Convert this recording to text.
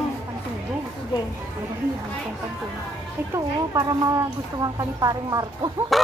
Pantulog. Sige. Pantulog. Ito oh, para magustuhan ka ni paring Marco.